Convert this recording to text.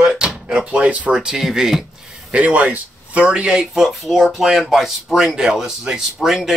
It and a place for a TV. Anyways, 38-foot floor plan by Springdale. This is a Springdale.